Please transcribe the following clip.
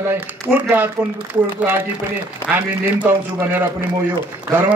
उद्घाटनको लागि पनि हामी निम्ताउँछु भनेर पनि म यो धर्म।